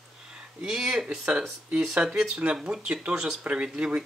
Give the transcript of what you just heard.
И, соответственно, будьте тоже справедливы.